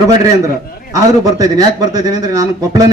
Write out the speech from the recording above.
ಬರ್ಬೇಡ್ರಿ ಅಂದ್ರ ಆದ್ರೂ ಬರ್ತಾ ಇದ್ದೀನಿ. ಯಾಕೆ ಬರ್ತಾ ಇದ್ದೀನಿ ಅಂದ್ರೆ ನಾನು ಕೊಪ್ಪಳನೇ.